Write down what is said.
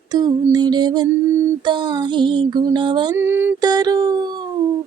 ನಡೆವಂತ ಈ ಗುಣವಂತರು.